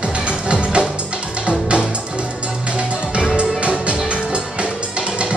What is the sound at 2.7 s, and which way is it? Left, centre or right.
Music, right.